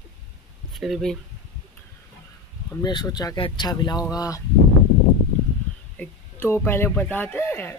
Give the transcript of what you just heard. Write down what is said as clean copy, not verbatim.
फिर भी हमने सोचा कि अच्छा विला होगा। एक तो पहले बताते हैं।